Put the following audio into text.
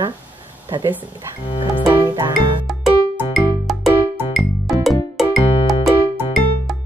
다 됐습니다. 감사합니다.